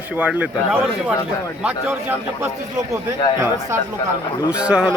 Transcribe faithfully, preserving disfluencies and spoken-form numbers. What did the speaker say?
वाढलेत आता. यावर्षी वाढले. मागच्या वर्षी आमचे पस्तीस लोक होते, यावेळेस साठ लोक आले. उत्साह.